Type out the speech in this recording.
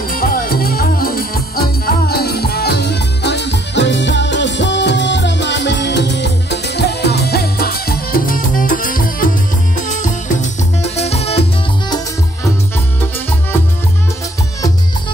Ay, ay, ay, ay, ay, ay. ¡Qué sabrosura, mami! ¡Epa, epa!